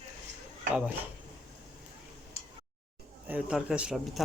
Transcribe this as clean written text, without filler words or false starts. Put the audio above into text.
Bay bay. Evet arkadaşlar, bir tane.